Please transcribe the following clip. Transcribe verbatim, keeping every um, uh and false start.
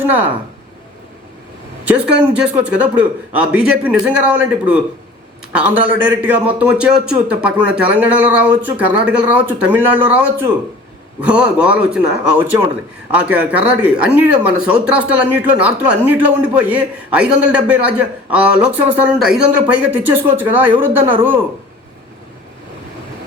చేసుకొని చేసుకోవచ్చు కదా. ఇప్పుడు ఆ బీజేపీ నిజంగా రావాలంటే ఇప్పుడు ఆంధ్రాలో డైరెక్ట్గా మొత్తం వచ్చేయచ్చు, త- పక్కన ఉన్న తెలంగాణలో రావచ్చు, కర్ణాటకలో రావచ్చు, తమిళనాడులో రావచ్చు, గోవా గోవాలో వచ్చిన వచ్చే ఉంటుంది. ఆ క- కర్ణాటక అన్ని మన సౌత్ రాష్ట్రాలు అన్నింటిలో, నార్త్లో అన్నింటిలో ఉండిపోయి ఐదు వందల డెబ్బై రాజ్య ఆ లోక్సభ స్థానం ఉంటే ఐదు వందల పైగా తెచ్చేసుకోవచ్చు కదా. ఎవరు వద్దన్నారు?